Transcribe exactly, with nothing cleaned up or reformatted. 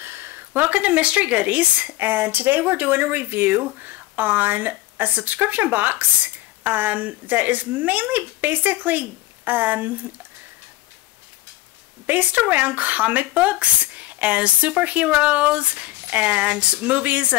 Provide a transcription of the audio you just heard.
Welcome to Mystery Goodies, and today we're doing a review on a subscription box um, that is mainly basically um, based around comic books and superheroes and movies.